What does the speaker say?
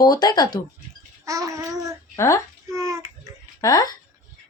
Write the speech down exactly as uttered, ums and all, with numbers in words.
पोहताय का तू? हा हा.